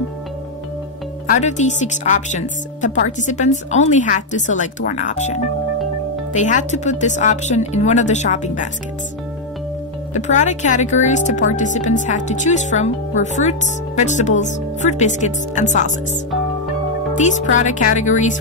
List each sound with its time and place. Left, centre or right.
1.3 s speech: left
10.1 s speech: left
17.1 s speech: left